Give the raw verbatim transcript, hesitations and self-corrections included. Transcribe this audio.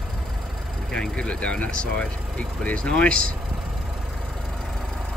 Again, good look down that side, equally as nice.